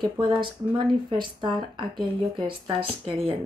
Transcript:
Que puedas manifestar aquello que estás queriendo.